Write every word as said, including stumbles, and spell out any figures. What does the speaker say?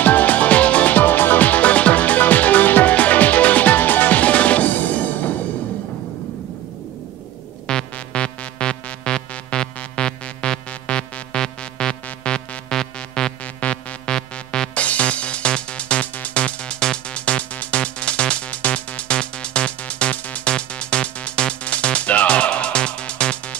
Now.